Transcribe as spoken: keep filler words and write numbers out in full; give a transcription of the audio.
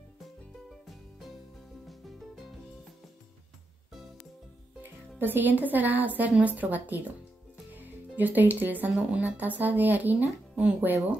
Lo siguiente será hacer nuestro batido. Yo estoy utilizando una taza de harina, un huevo,